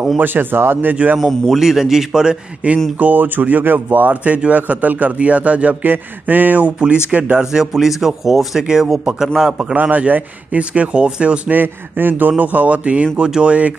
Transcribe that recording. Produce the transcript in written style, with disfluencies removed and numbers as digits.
उमर शहजाद ने जो है मामूली रंजिश पर इनको छुरियों के वार से जो है कत्ल कर दिया था, जबकि वो पुलिस के डर से, पुलिस के खौफ से कि वो पकड़ा ना जाए, इसके खौफ से उसने दोनों ख़वातीन को जो एक।